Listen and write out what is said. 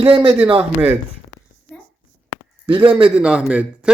Bilemedin Ahmet. Ne? Bilemedin Ahmet.